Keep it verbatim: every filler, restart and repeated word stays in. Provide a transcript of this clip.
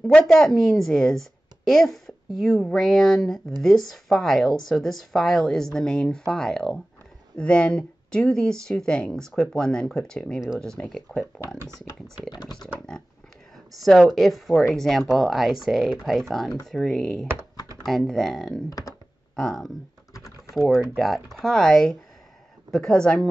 What that means is if you ran this file, so this file is the main file, then do these two things, quip one, then quip two. Maybe we'll just make it quip one so you can see it. I'm just doing that. So if, for example, I say Python three and then um, four dot py, because I'm